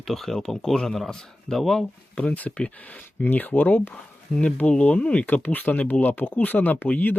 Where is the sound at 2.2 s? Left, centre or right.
Left.